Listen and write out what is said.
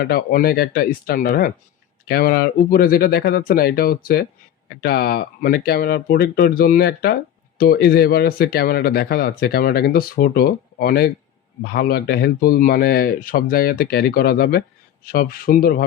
ক্যামেরাটা অনেক একটা স্ট্যান্ডার্ড। হ্যাঁ, ক্যামেরার উপরে যেটা দেখা যাচ্ছে না, এটা হচ্ছে একটা মানে ক্যামেরার প্রোটেক্টর জন্য একটা। তো এই যে এবার হচ্ছে ক্যামেরাটা দেখা যাচ্ছে, ক্যামেরাটা কিন্তু ছোট, অনেক ভালো একটা হেল্পফুল, মানে সব জায়গাতে ক্যারি করা যাবে, সব সুন্দরভাবে।